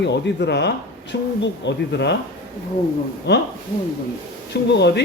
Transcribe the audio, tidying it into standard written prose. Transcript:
어디더라? 충북 어디더라? 보은군. 어? 보은군. 충북 어디?